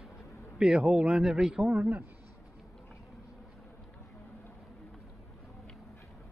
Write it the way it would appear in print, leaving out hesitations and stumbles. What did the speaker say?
Beer hall round every corner, isn't it?